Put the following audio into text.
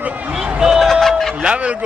Level.